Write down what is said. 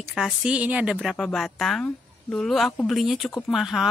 Kasih ini ada berapa batang. Dulu aku belinya cukup mahal.